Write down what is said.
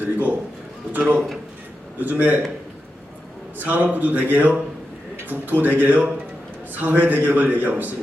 드리고 모쪼록 요즘에 산업구조 대개혁, 국토 대개혁, 사회 대개혁을 얘기하고 있습니다.